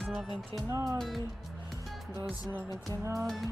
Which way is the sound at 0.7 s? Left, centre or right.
Right.